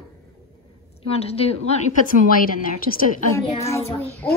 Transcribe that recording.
You want to do, why don't you put some white in there? Just a Yeah, because we.